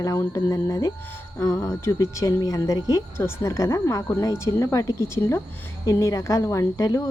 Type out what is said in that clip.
ఎలా ఉంటుందన్నది చూపించాను మీ అందరికీ. చూస్తున్నారు కదా, మాకున్న ఈ చిన్నపాటి కిచెన్లో ఎన్ని రకాల వంటలు.